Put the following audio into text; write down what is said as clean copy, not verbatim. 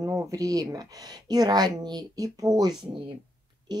Время, и ранние, и поздние. И